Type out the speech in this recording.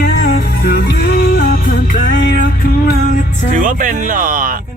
ถือว่าเป็น